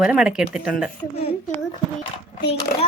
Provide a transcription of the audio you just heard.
മടക്കിയെടുത്തിട്ടുണ്ട്.